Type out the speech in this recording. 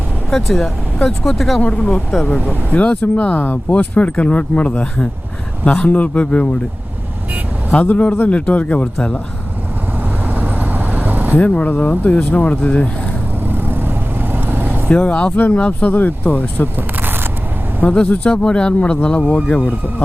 ಕಚ್ಚಿದೆ, ಕಚ್ಕೋತಿಕ ಮಾಡ್ಕೊಂಡು ಹೋಗ್ತಾ ಇರಬೇಕು. ಇರೋ ಸಿಮ್ನ post paid convert ಮಾಡಿದೆ, 400 ರೂಪಾಯಿ ಪೇ ಮಾಡಿ. ಅದು ನೋಡಿದ್ರೆ ನೆಟ್ವರ್ಕೇ ಬರ್ತಾಯಿಲ್ಲ. ಏನು ಮಾಡೋದು ಅಂತ ಯೋಚನೆ ಮಾಡ್ತಿದ್ದೀನಿ. ಇವಾಗ ಆಫ್ಲೈನ್ ಮ್ಯಾಪ್ಸ್ ಆದರೂ ಇತ್ತು ಎಷ್ಟೊತ್ತು. ಮತ್ತು ಸ್ವಿಚ್ ಆಫ್ ಮಾಡಿ ಆನ್ ಮಾಡಿದ್ನಲ್ಲ, ಹೋಗೇ ಬಿಡ್ತು.